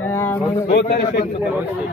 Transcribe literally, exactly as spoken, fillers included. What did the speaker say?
बहुत सारे।